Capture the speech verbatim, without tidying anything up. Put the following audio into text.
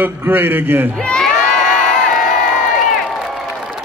Great again.